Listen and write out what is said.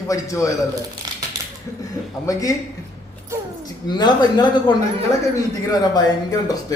പഠിച്ചു പോയതല്ലേ അമ്മക്ക്. നിങ്ങളൊക്കെ കൊണ്ട് നിങ്ങളൊക്കെ മീറ്റിങ്ങിന് വരാൻ ഭയങ്കര ഇൻട്രസ്റ്റ്.